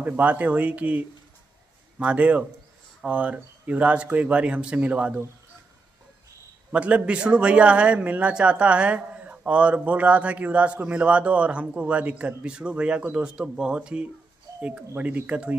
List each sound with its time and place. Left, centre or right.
0.0 s a man's voice: centre
6.7 s a man's voice: centre